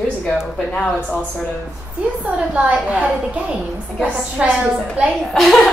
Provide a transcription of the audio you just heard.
Years ago, but now it's all sort of... So you're sort of like ahead of the game. It's like a trailblazer.